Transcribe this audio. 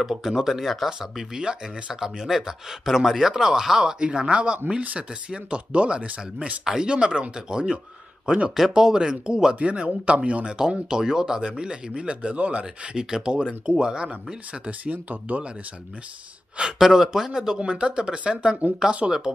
Porque no tenía casa, vivía en esa camioneta. Pero María trabajaba y ganaba $1,700 al mes. Ahí yo me pregunté, coño, coño, qué pobre en Cuba tiene un camionetón Toyota de miles y miles de dólares y qué pobre en Cuba gana $1,700 al mes. Pero después en el documental te presentan un caso de pobreza.